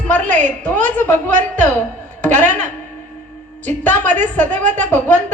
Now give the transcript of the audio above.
स्मरलंय तोच भगवंत. कारण चित्तामध्ये सदैव त्या भगवंत.